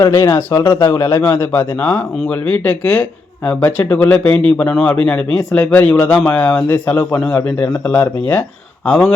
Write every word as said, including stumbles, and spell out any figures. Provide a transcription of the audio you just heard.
நான் சொல்கிற தகவல் எல்லாமே வந்து பார்த்தீங்கன்னா உங்கள் வீட்டுக்கு பட்ஜெட்டுக்குள்ளே பெயிண்டிங் பண்ணணும் அப்படின்னு நினைப்பீங்க. சில பேர் இவ்வளோ தான் வந்து செலவு பண்ணுங்க அப்படின்ற எண்ணத்தெல்லாம் இருப்பீங்க. அவங்க.